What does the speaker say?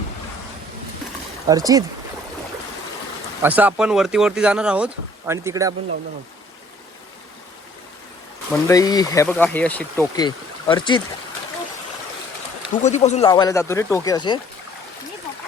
अर्चित, असं आपण वरती वरती जाणार आहोत आणि तिकडे आपण लावणार आहोत. मंडळी, हे बघा, हे असे टोके. अर्चित, तू कधीपासून लावायला जातो रे टोके असे?